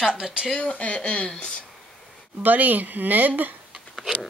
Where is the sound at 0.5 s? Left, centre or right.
Left.